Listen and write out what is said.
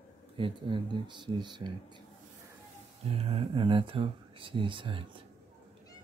It and seaside. There are a lot of seaside.